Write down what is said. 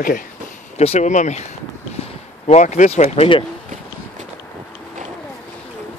Okay, go sit with mommy. Walk this way, right here.